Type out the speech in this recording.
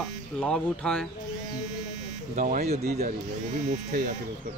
लाभ उठाएं। दवाएं जो दी जा रही है वो भी मुफ्त है या फिर उसका?